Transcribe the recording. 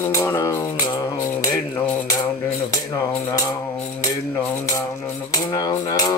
Down, down, down, down, down, down, down, down, down, down.